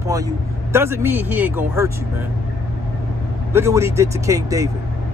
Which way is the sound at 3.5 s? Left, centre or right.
Centre.